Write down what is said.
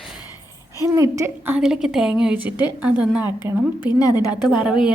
എന്നിട്ട് അതിലേക്ക് തേങ്ങ ഒഴിച്ചിട്ട് അതൊന്നാക്കണം. പിന്നെ അതിന്റെ അകത്ത് വറവ്.